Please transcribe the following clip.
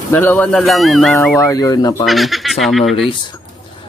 Dalawa na lang na warrior na pang summer race.